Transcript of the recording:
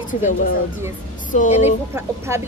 To the world. Yes. So and if